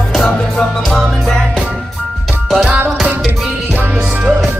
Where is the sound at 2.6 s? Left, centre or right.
Right.